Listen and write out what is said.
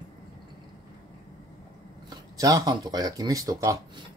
チャーハンとか焼き飯とか。